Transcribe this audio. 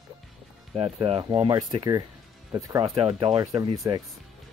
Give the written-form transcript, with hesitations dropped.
That Walmart sticker that's crossed out, $1.76.